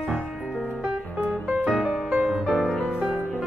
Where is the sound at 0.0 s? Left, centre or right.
Centre.